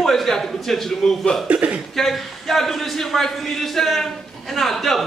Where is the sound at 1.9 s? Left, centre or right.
Centre.